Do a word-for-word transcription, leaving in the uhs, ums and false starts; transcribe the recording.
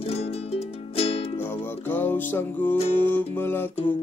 Bahwa kau sanggup melakukan.